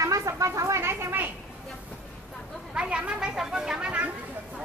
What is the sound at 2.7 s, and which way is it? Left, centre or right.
Speech, centre.